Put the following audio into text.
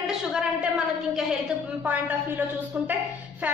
అంటే షుగర్ అంటే మనకి ఇంకా health point of వ్యూలో చూసుకుంటే.